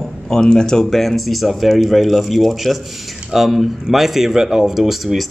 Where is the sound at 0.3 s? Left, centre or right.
Centre.